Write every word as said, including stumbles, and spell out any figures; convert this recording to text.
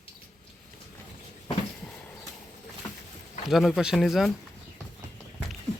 যান, ওই পাশে নিয়ে যান।